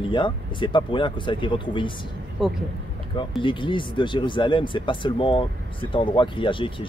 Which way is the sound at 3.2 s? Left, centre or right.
Centre.